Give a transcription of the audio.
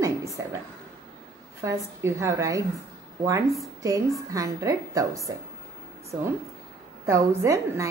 97. First you have write ones, tens, hundred, thousand. So 1997.